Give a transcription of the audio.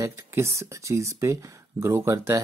किस चीज पे ग्रो करता है?